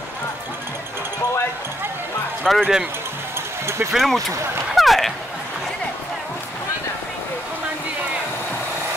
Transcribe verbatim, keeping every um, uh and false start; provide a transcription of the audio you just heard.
Forward march. Carry them. Me feel mutu. Hey.